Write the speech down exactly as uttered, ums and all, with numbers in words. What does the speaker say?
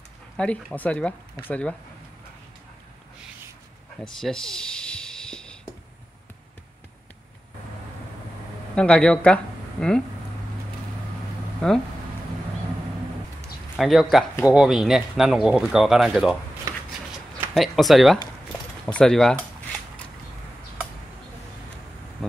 ハリ、お座りはお座りは。よしよし。なんかあげよっか。うんうん、あげよっか。ご褒美にね。何のご褒美かわからんけど。はい、お座りはお座りは。